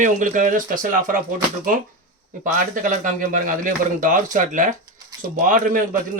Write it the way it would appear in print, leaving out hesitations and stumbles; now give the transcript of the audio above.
உங்களுக்காக தான் ஸ்பெஷல் ஆஃபராக போட்டுட்ருக்கோம். இப்போ அடுத்த கலர் காமிக்க பாருங்கள். அதுலேயே பாருங்கள், டார்க் சார்ட்டில். ஸோ பார்டருமே வந்து பார்த்தீங்கன்னா.